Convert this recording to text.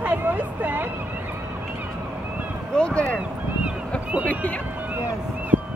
Hey, wo ist der? Go there. Yes.